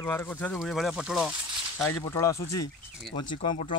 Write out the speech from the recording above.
ବ୍ୟବହାର କରୁଥିବା ଯୋଗୁଁ ଏଭଳିଆ ପୋଟଳ ସାଇଜ୍ ପୋଟଳ ଆସୁଛି ଏବଂ ଚିକଣ ପୋଟଳ।